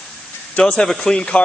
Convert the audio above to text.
Does have a clean car.